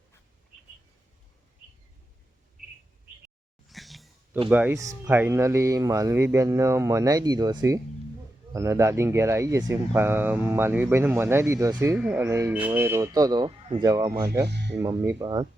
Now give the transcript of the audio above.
તો guys, finally માનવીબેનને મનાઈ દીધો છે અને દાદીને ઘેર આવી જશે. માનવીબેનને મનાઈ દીધો છે અને એ રોતો હતો જવા માટે એ મમ્મી પણ.